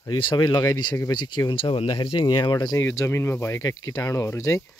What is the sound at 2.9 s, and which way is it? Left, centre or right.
Rub, left.